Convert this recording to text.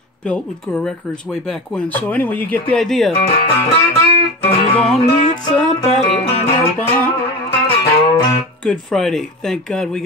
Built with Gore Records way back when. So anyway, you get the idea. You're gonna need somebody on your bump. Good Friday. Thank God we